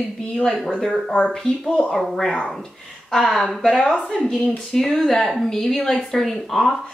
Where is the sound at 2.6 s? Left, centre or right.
Centre.